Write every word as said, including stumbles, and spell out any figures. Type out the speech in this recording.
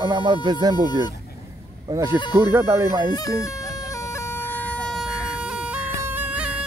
Ona ma bez zębów jest. Ona się wkurwia, dalej ma instynkt.